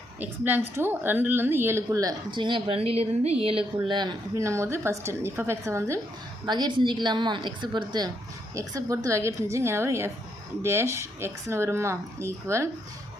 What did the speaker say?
X belongs to 2லேருந்து 7க்குள்ளே, சரிங்களா? இப்போ 2லிருந்து 7க்குள்ளே அப்படின்னும் போது first F of எக்ஸை வந்து வகையீடு செஞ்சுக்கலாமா? எக்ஸை பொறுத்து வகையீடு செஞ்சு என்ன வரும்? எஃப் டேஷ் எக்ஸ்னு வருமா? ஈக்குவல்.